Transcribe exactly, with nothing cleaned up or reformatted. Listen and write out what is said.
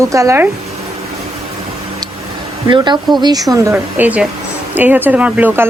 Colour, ব্লুটাও খুবই সুন্দর। এই যে, এই হচ্ছে তোমার ব্লু কালার।